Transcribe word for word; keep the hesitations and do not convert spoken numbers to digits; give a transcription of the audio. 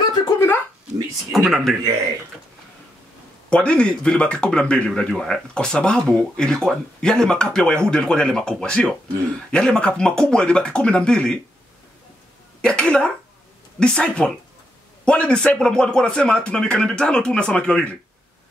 Ngapi? Kumi na kumi na mbili. Yeah. Kwa nini vilibaki kumi na mbili? Unajua eh? Kwa sababu ilikuwa yale makapu ya Wayahudi yalikuwa yale makubwa, sio? Mm. Yale makapu makubwa yalibaki kumi na mbili ya kila disciple. Wale disciple ambao walikuwa wanasema tuna mikate mitano tu na samaki wawili.